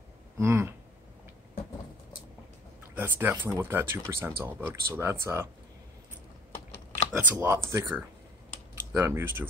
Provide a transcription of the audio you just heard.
That's definitely what that 2% is all about. So that's a lot thicker than I'm used to.